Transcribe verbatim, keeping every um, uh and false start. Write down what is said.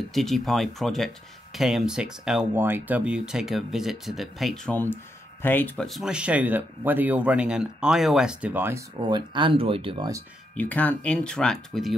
DigiPi project K M six L Y W. Take a visit to the Patreon page, but I just want to show you that whether you're running an iOS device or an Android device, you can interact with your